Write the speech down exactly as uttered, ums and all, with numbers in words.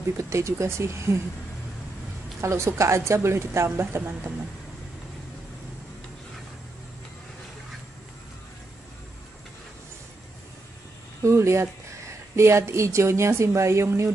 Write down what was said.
Pete juga sih. Kalau suka aja boleh ditambah teman-teman. Uh, lihat lihat hijaunya si Mbayung nih.